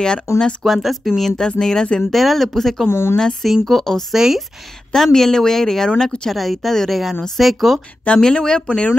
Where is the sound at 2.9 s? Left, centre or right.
Left.